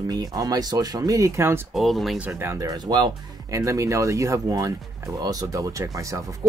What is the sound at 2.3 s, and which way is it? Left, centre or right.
Speech, right.